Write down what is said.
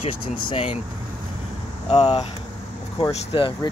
Just insane. Of course, the